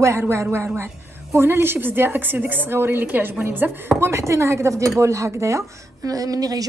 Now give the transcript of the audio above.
واعر واعر واعر واعر. وهنا les chips ديال اكسيون ديك الصغيورين اللي كيعجبوني بزاف. المهم حطينا هكذا في des bols هكذايا مني غيجيو.